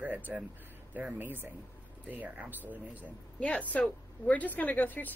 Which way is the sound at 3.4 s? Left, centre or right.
Centre.